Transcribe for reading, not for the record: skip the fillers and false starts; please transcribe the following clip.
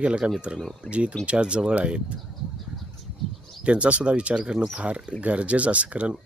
केला का मित्रांनो, जी तुमच्या जवळ आहेत त्यांचासुद्धा विचार करणं फार गरजेचं असतं, कारण.